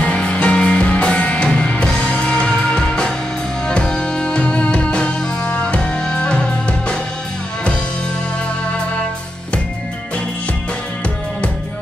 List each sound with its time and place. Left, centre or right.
0.0 s music: left